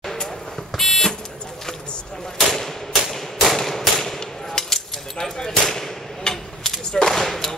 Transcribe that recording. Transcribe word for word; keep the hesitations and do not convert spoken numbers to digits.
And the night manager, they start.